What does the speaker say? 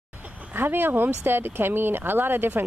Having a homestead can mean a lot of different